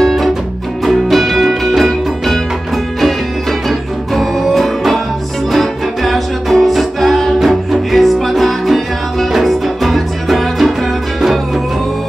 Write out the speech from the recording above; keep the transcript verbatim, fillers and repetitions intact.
Курва сладко вяжет уста, из-под одеяла вставать рано-рано.